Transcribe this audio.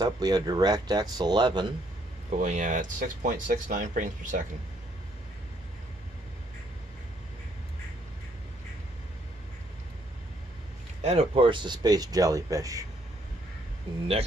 Up we have DirectX 11 going at 6.69 frames per second. And of course the space jellyfish. Next.